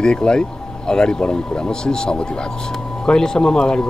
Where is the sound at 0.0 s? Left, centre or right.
Left.